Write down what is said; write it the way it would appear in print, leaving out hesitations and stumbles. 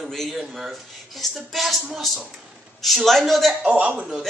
Radial nerve is the best muscle. Should I know that? Oh, I would know that.